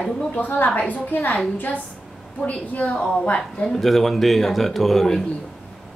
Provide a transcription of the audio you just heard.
I don't know to her lah, but it's okay lah. You just put it here or what. Then Just one day, I told her I need to go already. Already.